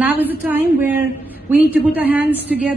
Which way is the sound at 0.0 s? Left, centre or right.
Centre.